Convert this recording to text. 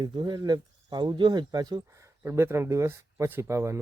લીધું છે, એટલે પાવું જોઈએ જ પાછું, પણ 2-3 દિવસ પછી પાવાનું.